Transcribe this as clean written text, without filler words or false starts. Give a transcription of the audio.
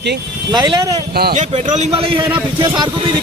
नहीं ले रहे। हाँ। ये पेट्रोलिंग वाले ही है ना, पीछे सार को भी।